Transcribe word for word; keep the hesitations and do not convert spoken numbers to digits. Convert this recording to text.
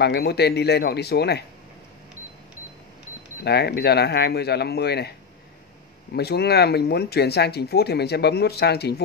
Bằng cái mũi tên đi lên hoặc đi xuống này. Đấy, bây giờ là hai mươi giờ năm mươi này. Mình xuống, mình muốn chuyển sang chỉnh phút thì mình sẽ bấm nút sang chỉnh phút.